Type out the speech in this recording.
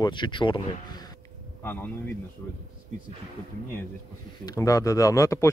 Чуть черные. А, ну видно, что этот спицы чуть потемнее, здесь посветлее. Да, но это.